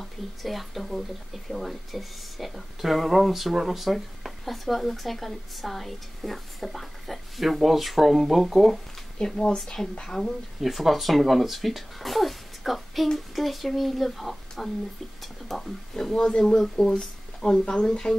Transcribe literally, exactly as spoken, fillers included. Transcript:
So you have to hold it up if you want it to sit up. Turn it around and see what it looks like. That's what it looks like on its side, and that's the back of it. It was from Wilko. It was ten pounds. You forgot something on its feet. Oh, it's got pink glittery love heart on the feet at the bottom. It was in Wilko's on Valentine's.